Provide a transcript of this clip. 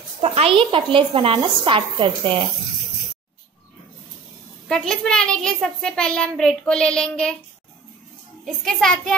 तो आइए कटलेट्स बनाना स्टार्ट करते हैं। कटलेट्स बनाने के लिए सबसे पहले हम ब्रेड को ले लेंगे। इसके साथ ही।